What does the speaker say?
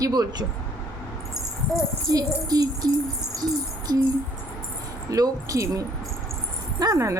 কি বলছো? কি কি কি কি কি লক্ষ্মী মেয়ে। না না না।